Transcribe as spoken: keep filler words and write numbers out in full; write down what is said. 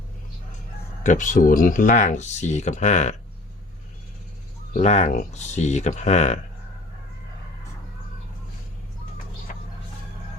กับศูนย์ล่างสี่กับห้า ล่างสี่กับห้า